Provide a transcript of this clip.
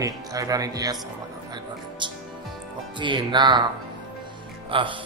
It, yes, oh my god, I got it. Okay, now.